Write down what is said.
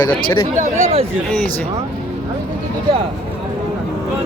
যাচ্ছে রে। এই যে।